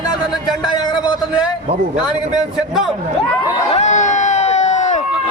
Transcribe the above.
జెండా ఎగరబోతుంది, దానికి మేము సిద్ధం.